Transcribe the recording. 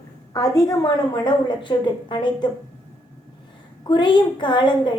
அதிகமான மன உளைச்சல்கள் அனைத்தும் குறையும் காலங்கள்.